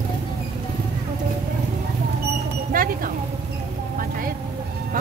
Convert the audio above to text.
Daddy ka. Pantay.